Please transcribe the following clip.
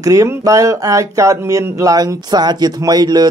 គ្រាមដែលអាចកើតមានឡើងសារជាថ្មីលើ។